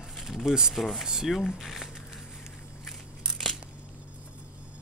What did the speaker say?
Быстросъем.